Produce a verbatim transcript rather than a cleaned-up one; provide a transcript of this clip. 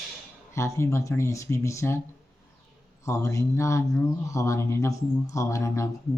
Happy birthday S P B sir. ಅವರಿಲ್ಲ ಅಂದರೂ ಅವರ ನೆನಪು, ಅವರ ನಗು.